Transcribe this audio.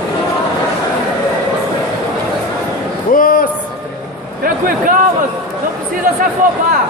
Tranquilo, calma, não precisa se afobar.